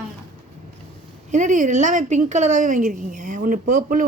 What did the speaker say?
என்னடி எல்லாமே பிங்க் கலராகவே வாங்கியிருக்கீங்க? ஒன்று பர்பிள்.